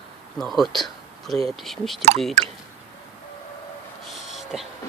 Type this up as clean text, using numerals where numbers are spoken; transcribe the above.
Nohut buraya düşmüştü, büyüdü. İşte.